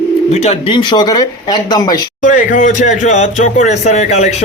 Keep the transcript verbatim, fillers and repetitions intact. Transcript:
দুইটা ডিম সহকারে একদম বাইশ। এখানে হচ্ছে একটা চকো রেসারের কালেকশন।